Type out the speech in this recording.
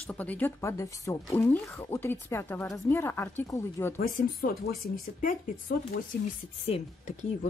Что подойдет под все. У них у 35 размера артикул идет 885-587. Такие вот.